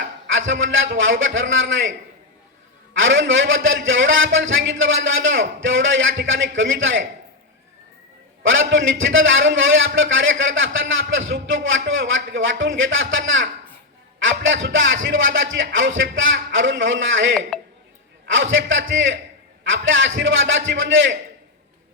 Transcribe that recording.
असं म्हणल्यास वावगं ठरणार नाही. अरुण भाऊ बद्दल जेवढं आपण सांगितलं बांधवांनो, तेवढं या ठिकाणी कमीच आहे. परंतु निश्चितच अरुण भाऊ हे आपलं कार्य करत असताना, आपलं सुखदुःख वाटून घेत असताना आपल्या सुद्धा आशीर्वादाची आवश्यकता अरुण भाऊंना आहे. आवश्यकताची आपल्या आशीर्वादाची म्हणजे.